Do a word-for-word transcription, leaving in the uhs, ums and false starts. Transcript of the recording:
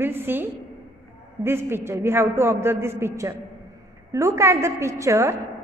We'll see this picture. We have to observe this picture. Look at the picture.